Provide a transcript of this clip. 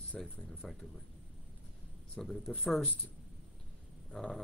Safely and effectively. So the first